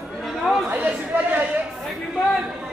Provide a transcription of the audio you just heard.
आइए शिल्पा जी आइए।